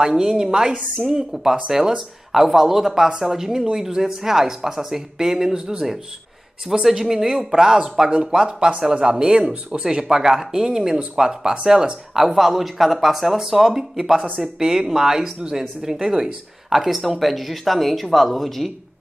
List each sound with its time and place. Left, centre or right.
0.0 s speech: centre
9.5 s speech: right
9.8 s speech: centre